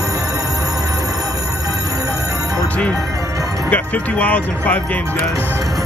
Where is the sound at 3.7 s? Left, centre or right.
Centre.